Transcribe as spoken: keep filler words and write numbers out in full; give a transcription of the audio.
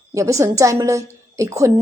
อย่าไปสนใจมันเลย ไอ้คน